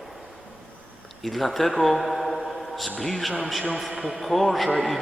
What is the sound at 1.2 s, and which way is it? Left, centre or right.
A man's voice, centre.